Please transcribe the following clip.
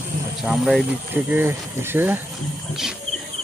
আচ্ছা, আমরা এই দিক থেকে এসে।